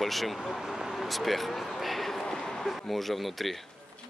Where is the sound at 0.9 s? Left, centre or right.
Centre.